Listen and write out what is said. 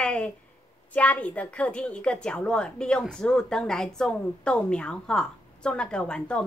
在家里的客厅一个角落，利用植物灯来种豆苗哈，种那个豌豆。